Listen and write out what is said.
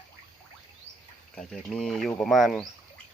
ก็จะมีอยู่ประมาณ